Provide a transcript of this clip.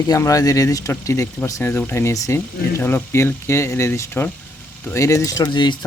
আমরা যে রেজিস্টারটি দেখতে পাচ্ছেন যে উঠাই নিয়েছি, এটা হলো পিএলকে রেজিস্টার। তো এই রেজিস্টার যে স্থান।